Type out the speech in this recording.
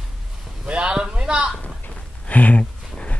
Bayaran mo na.